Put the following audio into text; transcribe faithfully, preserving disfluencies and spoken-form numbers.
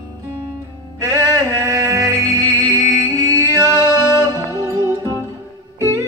Hey, oh.